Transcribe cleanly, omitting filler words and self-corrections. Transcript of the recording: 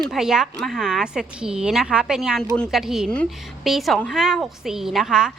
พยัคฆ์มหาเศรษฐีนะคะ เป็นงานบุญกฐินปี 2564 นะคะ